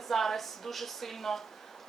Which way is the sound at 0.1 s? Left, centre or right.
Centre.